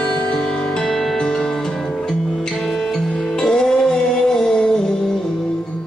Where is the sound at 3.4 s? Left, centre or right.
Centre.